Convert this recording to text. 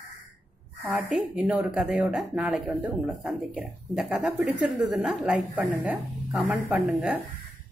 பாட்டி இன்னொரு கதையோட நாளைக்கு வந்து உங்களை சந்திக்கிறேன். இந்த கதை பிடிச்சிருந்ததுன்னா லைக் பண்ணுங்கள், கமெண்ட் பண்ணுங்கள்.